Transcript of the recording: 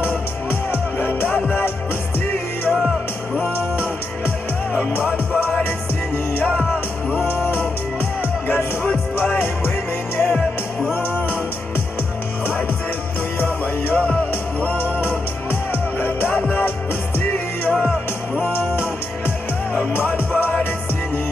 Братан, отпусти ее. Там во дворе синяя. Горжусь твоим именем. Хватит, ну ё-моё. Братан, отпусти ее. Там во дворе синяя.